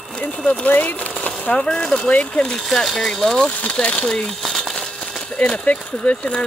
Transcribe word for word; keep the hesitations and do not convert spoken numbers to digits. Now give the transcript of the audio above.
into the blade. However, the blade can be set very low. It's actually in a fixed position on